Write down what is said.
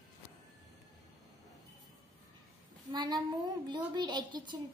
మనము glue bead ఎక్కించిన.